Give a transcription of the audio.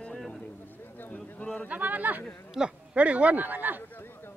ल रेडी 1।